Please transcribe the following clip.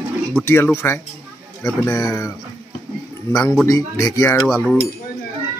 গুটি আলু ফ্ৰাই, এইপিনে নাংবডি, ঢেকীয়া আৰু আলুৰ।